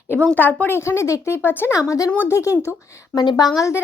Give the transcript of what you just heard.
এবং তারপরে এখানে দেখতেই পাচ্ছেন আমাদের মধ্যে কিন্তু মানে বাঙালদের।